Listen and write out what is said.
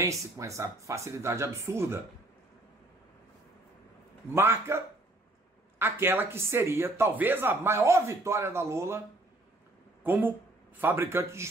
Vence com essa facilidade absurda, marca aquela que seria talvez a maior vitória da Lola como fabricante de